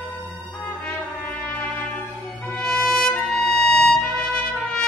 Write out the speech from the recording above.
(no speech)